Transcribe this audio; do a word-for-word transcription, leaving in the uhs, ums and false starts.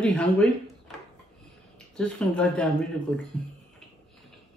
Really hungry. This can go down really good.